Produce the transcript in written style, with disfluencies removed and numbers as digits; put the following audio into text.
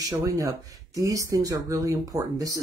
Showing up. These things are really important. This